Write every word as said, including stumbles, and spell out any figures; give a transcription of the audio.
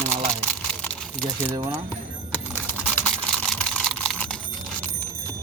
মালা হয় গ্যাসে যাবো না।